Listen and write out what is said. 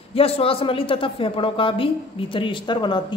यह श्वास नली तथा फेफड़ों का भी भीतरी स्तर बनाती।